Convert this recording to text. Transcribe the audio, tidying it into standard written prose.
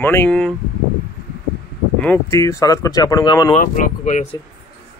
Morning, ମୁଁ ମୁକ୍ତି ସ୍ୱାଗତ କରୁଛି ଆପଣଙ୍କୁ ଆମ ନୂଆ ବ୍ଲଗ୍କୁ। କହିଅଛି।